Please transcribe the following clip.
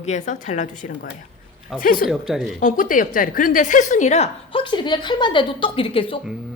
여기에서 잘라주시는 거예요. 아, 꽃대 옆자리. 꽃대 옆자리. 그런데 새순이라 확실히 그냥 칼만 대도 똑 이렇게 쏙.